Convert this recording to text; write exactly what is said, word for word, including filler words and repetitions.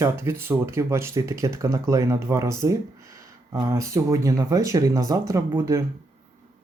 Відсотків, бачите, етикетка наклеєна два рази. Сьогодні на вечір і на завтра буде.